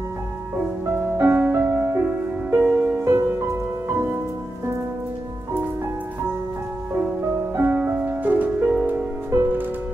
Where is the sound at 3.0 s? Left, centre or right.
Right.